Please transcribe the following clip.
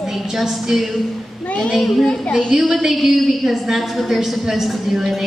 They just do, and they do what they do because that's what they're supposed to do, and they